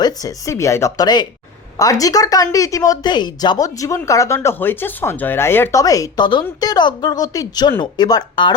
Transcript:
হয়েছে সিবিআই দপ্তরে। আরজিকর কাণ্ডে ইতিমধ্যেই যাবজ্জীবন কারাদণ্ড হয়েছে সঞ্জয় রায়ের। তবে তদন্তের অগ্রগতির জন্য এবার আরও